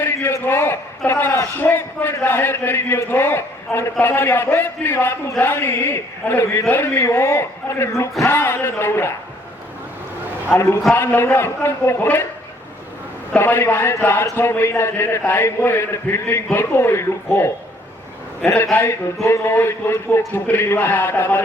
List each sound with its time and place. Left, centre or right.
0.0 s a sound: left
0.4 s a man's voice: left
10.5 s a man's voice: left
13.4 s a man's voice: left